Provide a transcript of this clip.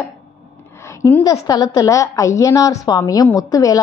இந்த ஸ்தலத்தில் ஐயனார் சுவாமியும் முத்துவேலா.